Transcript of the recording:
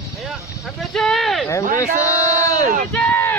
Ayo, MBC. MBC. MBC.